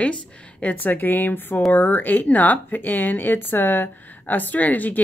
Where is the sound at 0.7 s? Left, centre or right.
Left.